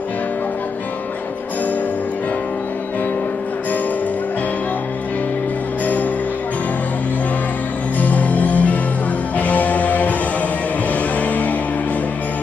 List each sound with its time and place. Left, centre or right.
8.0 s music: left
11.1 s music: left